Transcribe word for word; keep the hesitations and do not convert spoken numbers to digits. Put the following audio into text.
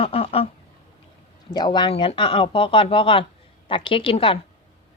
เอาเอาเอา เดี๋ยววางอย่างนั้นเอาเอาพอก่อนพอก่อน ตักเค้กกินก่อน